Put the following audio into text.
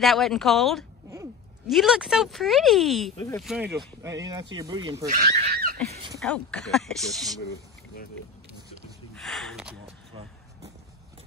That wasn't cold? You look so pretty. Look at that Snow Angel. I didn't see your booty in person. Oh, gosh. Okay, I'm good with it.